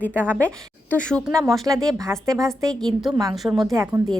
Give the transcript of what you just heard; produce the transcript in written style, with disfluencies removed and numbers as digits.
দিতে হবে। তো শুকনা মশলা দিয়ে ভাজতে ভাজতেই কিন্তু মাংসর মধ্যে এখন দিয়ে